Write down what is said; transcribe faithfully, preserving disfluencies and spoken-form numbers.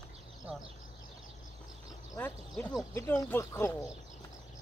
بدون بدون بکو.